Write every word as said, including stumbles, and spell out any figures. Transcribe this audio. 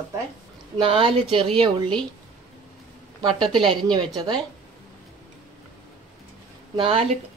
നാല് ചെറിയ ഉള്ളി വട്ടത്തിൽ അരിഞ്ഞു വെച്ചത്, നാല്.